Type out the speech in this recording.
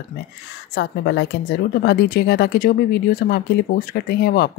में। साथ में बेल आइकन ज़रूर दबा दीजिएगा ताकि जो भी वीडियोस हम आपके लिए पोस्ट करते हैं वो आपको।